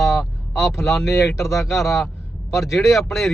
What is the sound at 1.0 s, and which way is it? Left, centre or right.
Speech, left.